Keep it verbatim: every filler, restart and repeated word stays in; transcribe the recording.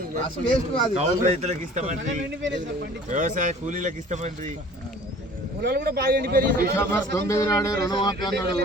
కౌలు రైతులకు ఇస్తామండ్రి, వ్యవసాయ కూలీలకు ఇస్తామండ్రి. డిసెంబర్ తొమ్మిది నాడే రుణమాఫీ అన్నాడు.